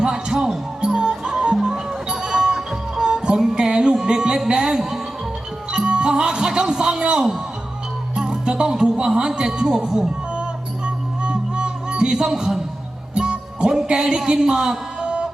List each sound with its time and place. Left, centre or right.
0.0 s music: centre
8.1 s speech: right
10.8 s music: right
14.3 s speech: centre
15.0 s music: right